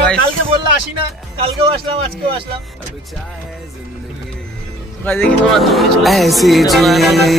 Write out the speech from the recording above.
কালকে বললে আসি না, কালকেও আসলাম, আজকেও আসলাম। দেখি তোমরা তুমি চলে।